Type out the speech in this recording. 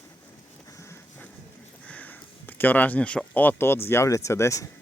Таке враження, що от-от з'являться десь.